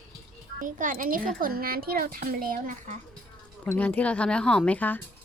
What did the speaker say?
นี่ก่อนอันนี้คือผลงานที่เราทำแล้วนะคะ ผลงานที่เราทำแล้วหอมไหมคะ?